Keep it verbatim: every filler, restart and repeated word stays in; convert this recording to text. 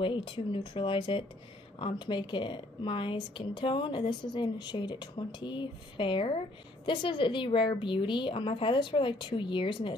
Way to neutralize it um, to make it my skin tone. And this is in shade twenty Fair. This is the Rare Beauty. Um, I've had this for like two years and it